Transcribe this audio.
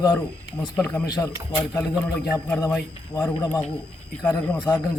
గారు municipal commissioner వారి తల్లిదండ్రుల జ్ఞాపకార్థమై వారు కూడా మాకు ఈ కార్యక్రమం సహకరించారు.